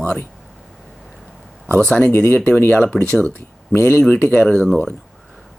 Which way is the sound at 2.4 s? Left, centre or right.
Left.